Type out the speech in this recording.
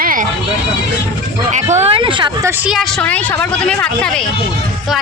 হ্যাঁ, এখন সপ্তর্ষি আর সোনাই সবার প্রথমে ভাত খাবে। তো।